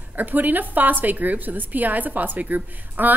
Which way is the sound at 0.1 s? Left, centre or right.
Right.